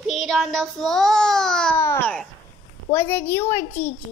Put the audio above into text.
Peed on the floor? Was it you or Gigi?